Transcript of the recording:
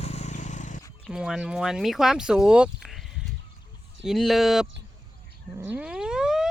ม่วนม่วนมีความสุข In love.